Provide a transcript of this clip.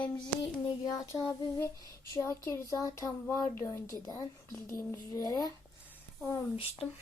Remzi, Necati abi ve Şakir zaten vardı önceden bildiğiniz üzere. Almıştım.